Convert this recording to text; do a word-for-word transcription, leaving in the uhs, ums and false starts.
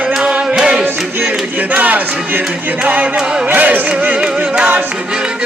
Hey, şigirgida, şigirgida, hey, şigirgida, şigirgida.